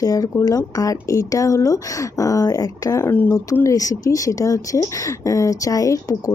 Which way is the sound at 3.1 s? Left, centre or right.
Left.